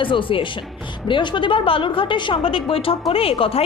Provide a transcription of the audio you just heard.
Association. বৃহস্পতিবার বালুরঘাটের সাংবাদিক বৈঠক করে একথাই।